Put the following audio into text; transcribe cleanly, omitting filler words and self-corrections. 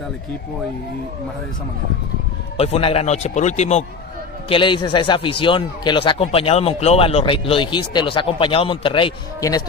Al equipo y más de esa manera. Hoy fue una gran noche. Por último, ¿qué le dices a esa afición que los ha acompañado en Monclova? Lo dijiste, los ha acompañado en Monterrey y en este